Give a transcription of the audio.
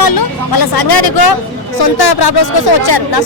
వాళ్ళ సంఘానికో సొంత ప్రాబ్లమ్స్ కోసం వచ్చారు. నా.